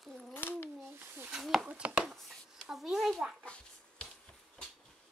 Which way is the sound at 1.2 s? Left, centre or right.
Centre.